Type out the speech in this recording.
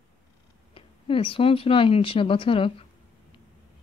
Evet, son sürahinin içine batarak.